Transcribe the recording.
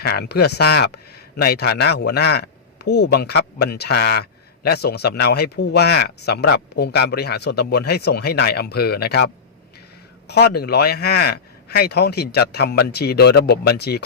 หารเพื่อทราบ ในฐานะหัวหน้าผู้บังคับบัญชา และส่งสำเนาให้ผู้ว่าสำหรับองค์การบริหารส่วนตำบลให้ส่งให้นายอำเภอนะครับ ข้อ 105 ให้ท้องถิ่นจัดทำบัญชีโดยระบบบัญชี